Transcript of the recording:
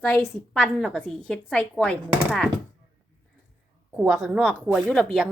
ใส่สิปั่นแล้วก็สิเฮ็ดใส่ก้อยหมูค่ะ ขัวข้างนอกขัวอยู่ระเบียง